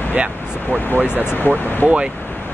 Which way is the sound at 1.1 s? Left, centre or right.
Left.